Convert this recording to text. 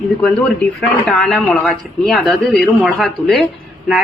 இதுக்கு வந்து ஒரு டிஃப்ரெண்ட்டான மிளகா சட்னி, அதாவது வெறும் மிளகாத்தூள்.